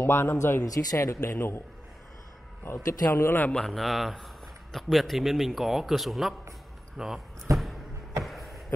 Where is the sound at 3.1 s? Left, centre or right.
Left.